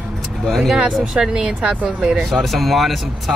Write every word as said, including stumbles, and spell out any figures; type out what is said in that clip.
But We're gonna have some Chardonnay and tacos later. Some wine and some tacos.